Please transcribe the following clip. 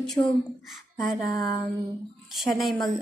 YouTube para siya na yung mag